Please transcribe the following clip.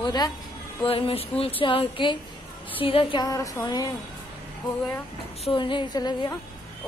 हो रहा है, पर मैं स्कूल से आके सीधा क्या करा, सोने हो गया, सोने चला गया।